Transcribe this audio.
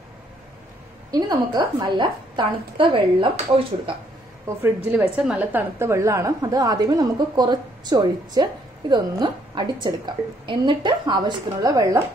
ഇനി നമുക്ക് നല്ല തണുത്ത വെള്ളം ഒഴിച്ചു കൊടുക്കാം. അപ്പോൾ ഫ്രിഡ്ജിൽ വെച്ച നല്ല തണുത്ത വെള്ളമാണ്. അത് ആദ്യമേ നമുക്ക് കുറച്ചൊഴിച്ച് ഇതൊന്ന് അടിച്ചെടുക്കാം. എന്നിട്ട് ആവശ്യത്തിനുള്ള വെള്ളം.